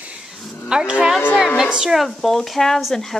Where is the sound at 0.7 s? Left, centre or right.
Right.